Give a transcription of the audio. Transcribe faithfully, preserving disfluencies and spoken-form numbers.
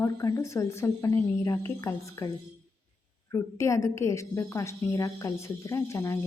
ನೋಡ್ಕೊಂಡು ಸ್ವಲ್ಪ ಸ್ವಲ್ಪನೇ ನೀರು ಹಾಕಿ ಕಲಿಸ್ಕೊಳ್ಳಿ. ರೊಟ್ಟಿ ಅದಕ್ಕೆ ಎಷ್ಟು ಬೇಕೋ ಅಷ್ಟು ನೀರು ಹಾಕಿ ಕಲಸಿದ್ರೆ ಚೆನ್ನಾಗಿ.